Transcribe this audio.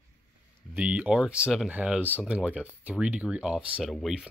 The RX-7 has something like a 3-degree offset away from